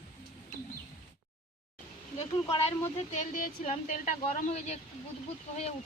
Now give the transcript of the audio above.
দেখুন, কড়াইয়ের মধ্যে তেল দিয়েছিলাম, তেলটা গরম হয়ে যে একটু বুদবুদ হয়ে।